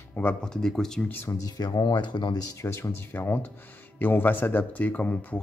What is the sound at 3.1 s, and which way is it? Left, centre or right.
Speech, left.